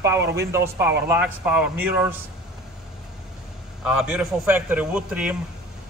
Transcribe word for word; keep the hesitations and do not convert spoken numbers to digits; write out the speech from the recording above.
Power windows, power locks, power mirrors. Uh, beautiful factory wood trim.